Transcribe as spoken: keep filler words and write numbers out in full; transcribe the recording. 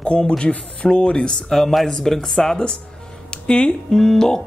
Combo de flores uh, mais esbranquiçadas. E no